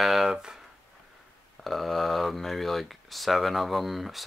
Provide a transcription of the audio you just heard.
Have maybe like 7 of them,